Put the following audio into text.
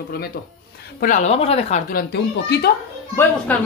Lo prometo. Pues nada, lo vamos a dejar durante un poquito. Voy a buscar.